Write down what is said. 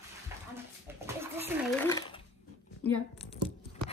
Is this maybe? Yeah.